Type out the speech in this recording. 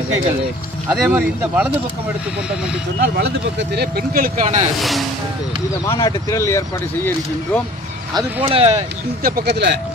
அதே மாதிரி இந்த வலது பக்கம் எடுத்துக்கொண்டோம் என்று சொன்னால் வலது பக்கத்திலே பெண்களுக்கான இந்த மாநாட்டு திடல் ஏற்பாடு செய்ய இருக்கின்றோம். அதுபோல இந்த பக்கத்தில்.